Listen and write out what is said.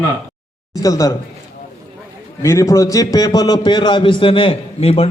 తీసుకెళ్తారు. మీరు ఇప్పుడు వచ్చి పేపర్లో పేరు రాపిస్తేనే మీ బండి.